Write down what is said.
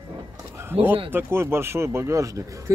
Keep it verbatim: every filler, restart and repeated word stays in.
Вот такой большой багажник.